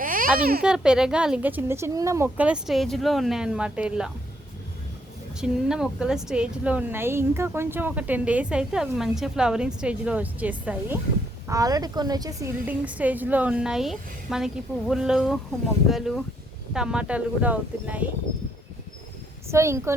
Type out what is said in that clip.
అవి ఇంకా పెరగాలి, ఇంకా చిన్న చిన్న మొక్కల స్టేజ్లో ఉన్నాయన్నమాట. ఇలా చిన్న మొక్కల స్టేజ్లో ఉన్నాయి. ఇంకా కొంచెం ఒక 10 డేస్ అయితే అవి మంచిగా ఫ్లవరింగ్ స్టేజ్లో వచ్చేస్తాయి. ఆల్రెడీ కొన్ని వచ్చేసి ఈల్డింగ్ స్టేజ్లో ఉన్నాయి. మనకి పువ్వులు, మొగ్గలు, టమాటాలు కూడా అవుతున్నాయి. సో ఇంకొన్ని.